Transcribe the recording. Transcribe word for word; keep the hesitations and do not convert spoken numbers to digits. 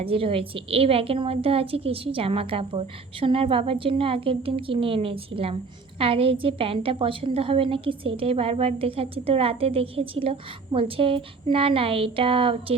হাজির হয়েছে। এই ব্যাগের মধ্যে আছে কিছু জামা কাপড়, সোনার বাবার জন্য আগের দিন কিনে এনেছিলাম। আর এই যে প্যান্টটা পছন্দ হবে নাকি সেটাই বারবার দেখাচ্ছে। তো রাতে দেখেছিল, বলছে না না এটা।